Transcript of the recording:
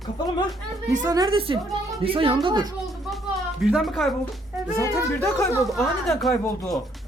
Kapalı mı? Evet. Nisa neredesin? Nisa yanında dur. Kayboldu baba. Birden mi kayboldu? Evet. Zaten birden kayboldu. Aniden kayboldu o.